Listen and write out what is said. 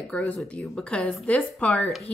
Grows with you, because this part